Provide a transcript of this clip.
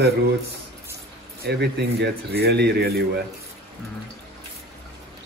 The roots, everything gets really, really wet.